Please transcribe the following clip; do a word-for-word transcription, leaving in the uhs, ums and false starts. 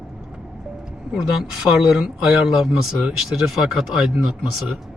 Buradan farların ayarlanması, işte refakat aydınlatması.